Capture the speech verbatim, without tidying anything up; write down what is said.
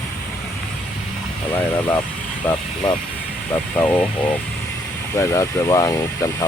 ไล่ระดับตัดรับตัดเสาออก เพื่อจะวางกันท